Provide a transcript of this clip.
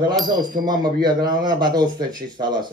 La sosta, mamma pigliata una batosta e ci sta la.